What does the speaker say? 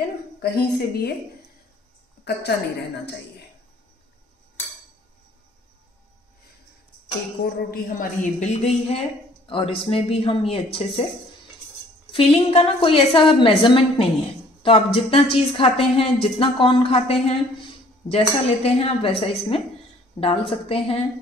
है ना, कहीं से भी ये कच्चा नहीं रहना चाहिए। एक और रोटी हमारी ये बिल गई है और इसमें भी हम ये अच्छे से, फिलिंग का ना कोई ऐसा मेजरमेंट नहीं है, तो आप जितना चीज खाते हैं, जितना कॉर्न खाते हैं, जैसा लेते हैं आप वैसा इसमें डाल सकते हैं।